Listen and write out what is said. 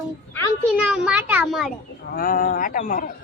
આમથી ના માટા મળે. હા, આટા મારે.